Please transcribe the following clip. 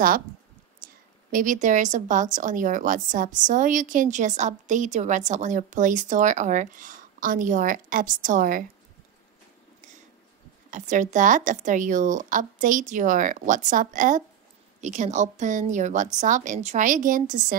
Maybe there is a bug on your WhatsApp, so you can just update your WhatsApp on your Play Store or on your App Store. After that, after you update your WhatsApp app, you can open your WhatsApp and try again to send.